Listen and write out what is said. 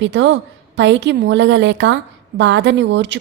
నొప్పితో పైకి మూలగలేక బాధని ఓర్చు.